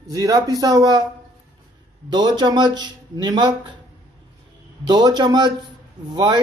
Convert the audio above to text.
ज़ीरा पिसा हुआ, 2 चम्मच नमक, 2 चम्मच वाइट।